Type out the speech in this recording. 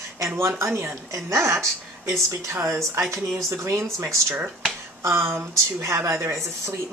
And one onion. And that is because I can use the greens mixture to have either as a sweet.